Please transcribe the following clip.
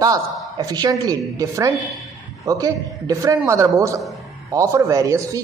Task efficiently. Different motherboards offer various features.